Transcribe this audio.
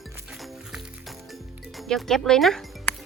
เดี๋ยวเก็บเลยนะ